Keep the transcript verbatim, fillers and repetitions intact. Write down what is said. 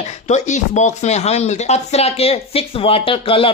तो इस बॉक्स में हमें मिलते हैं अप्सरा के six water colour.